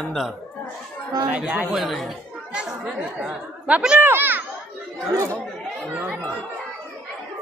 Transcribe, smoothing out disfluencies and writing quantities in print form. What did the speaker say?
अंदर। किसको खोज रही है? बापलू।